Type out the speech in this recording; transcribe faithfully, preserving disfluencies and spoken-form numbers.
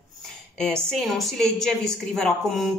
Eh, se non si legge vi scriverò comunque.